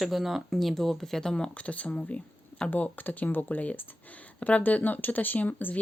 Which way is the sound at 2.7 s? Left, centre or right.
Left.